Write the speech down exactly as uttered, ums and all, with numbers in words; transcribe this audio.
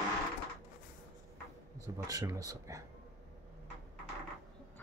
Zobaczymy sobie.